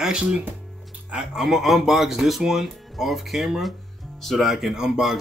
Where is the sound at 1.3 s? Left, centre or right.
Centre.